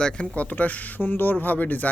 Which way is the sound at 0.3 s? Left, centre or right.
Left.